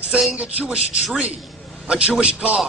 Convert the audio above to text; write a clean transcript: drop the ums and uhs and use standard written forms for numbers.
Saying a Jewish tree, a Jewish car.